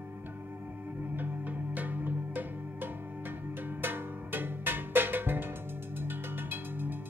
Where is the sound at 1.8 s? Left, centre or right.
Right.